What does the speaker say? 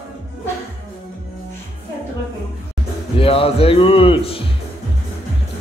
Fett drücken. Ja, sehr gut.